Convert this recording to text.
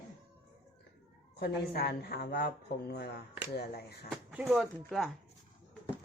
คนอีสานถามว่าผงนัวคืออะไรคะ ชูรสตัว